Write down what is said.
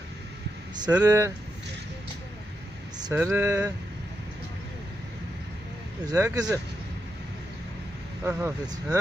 Sarı. Sarı. Güzel kızım. Aha, afiyet.